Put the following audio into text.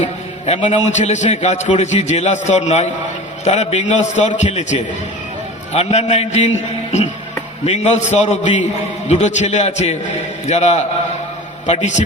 এমন এমন ছেলের সঙ্গে কাজ করেছি, জেলা স্তর নয়, তারা বেঙ্গল স্তর খেলেছে। আন্ডার 19 বেঙ্গল স্তর অবধি দুটো ছেলে আছে যারা।